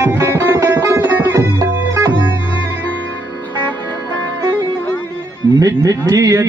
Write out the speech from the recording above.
مٽيء.